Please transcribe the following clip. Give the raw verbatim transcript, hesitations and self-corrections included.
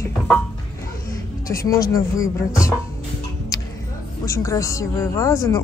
То есть можно выбрать. Очень красивые вазы, но